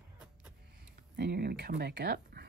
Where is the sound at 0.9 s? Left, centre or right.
Right.